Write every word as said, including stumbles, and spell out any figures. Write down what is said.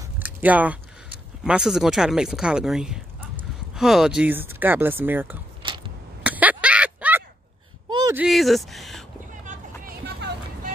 Y'all, my sister gonna try to make some collard green. Oh, Jesus. God bless America. Oh, Jesus.